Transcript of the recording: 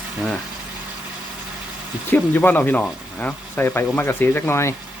สิเข้มอยู่บ่เนาะพี่น้องเอาใส่ไปโอมากาเสะจักหน่อย